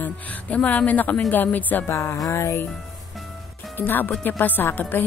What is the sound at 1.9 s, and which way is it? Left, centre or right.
Music, left.